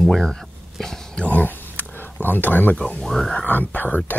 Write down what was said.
Where, oh, a long time ago, where I'm part.